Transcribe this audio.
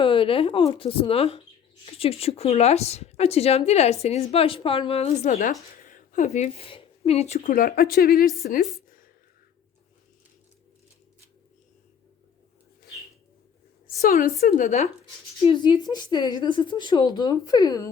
Şöyle ortasına küçük çukurlar açacağım. Dilerseniz baş parmağınızla da hafif mini çukurlar açabilirsiniz. Sonrasında da 170 derecede ısıtmış olduğum fırınımda.